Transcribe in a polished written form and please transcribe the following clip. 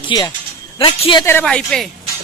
रखी है, रखी है तेरे भाई पे।